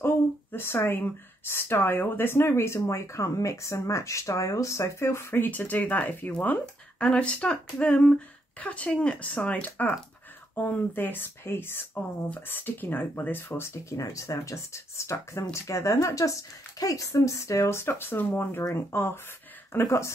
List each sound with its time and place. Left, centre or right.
0.0 s speech: left
13.6 s speech: left